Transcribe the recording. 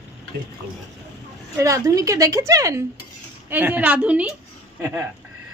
Test করবো। রাধুনিকে দেখেছেন? এই যে রাধুনি।